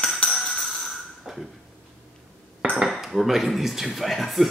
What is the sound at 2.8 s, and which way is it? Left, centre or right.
Speech, centre.